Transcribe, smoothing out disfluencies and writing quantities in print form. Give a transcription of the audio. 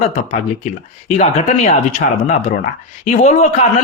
ತಪ್ಪಾಗ್ಲಿಕ್ಕಿಲ್ಲ. ಈಗ ಘಟನೆಯ ವಿಚಾರವನ್ನ ಬರೋಣ. ಈ ವೋಲ್ವೋ ಕಾರ್ನಲ್ಲಿ.